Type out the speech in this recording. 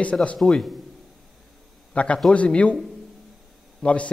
Das TUI, da 14.900.